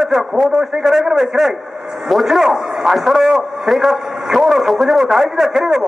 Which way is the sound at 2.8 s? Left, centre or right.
Centre.